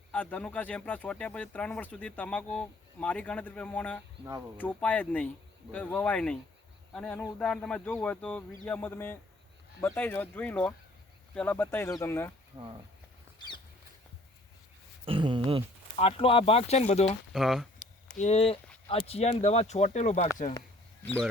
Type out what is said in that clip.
આ ધનુકા સેમ્પરા છોટ્યા પછી 3 વર્ષ સુધી તમાકુ મારી ગણતરી પ્રમાણે ચોપાય જ નહીં કે વવાય નહીં. અને એનું ઉદાહરણ તમારે જોવું હોય તો વિડીયોમાં તમે બતાવી દો, જોઈ લો, પહેલાં બતાવી દઉં તમને. આટલો આ ભાગ છે ને બધો, એ આ ચિયાની દવા છોટેલો ભાગ છે.